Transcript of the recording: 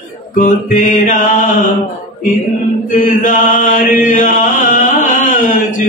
को तेरा इंतजार आज।